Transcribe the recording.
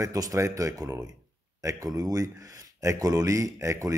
Stretto stretto, eccolo lui, eccolo lui, eccolo lì, eccoli.